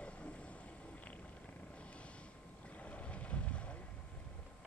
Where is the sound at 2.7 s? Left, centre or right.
Left.